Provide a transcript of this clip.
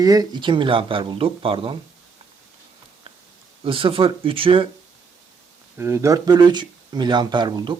2 mA bulduk. Pardon. I03'ü 4 bölü 3 mA bulduk.